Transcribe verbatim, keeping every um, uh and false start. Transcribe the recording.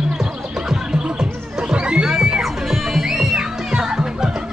Ah, stylé.